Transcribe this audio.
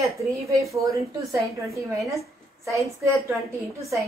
3 by 4 into sine 20 minus sine square 20 into sine.